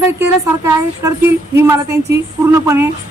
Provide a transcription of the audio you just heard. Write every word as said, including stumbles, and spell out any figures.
काही केल्यासारखं आहे, करतील ही मला त्यांची पूर्णपणे.